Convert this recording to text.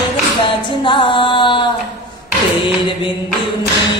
सजना तेरे बिन।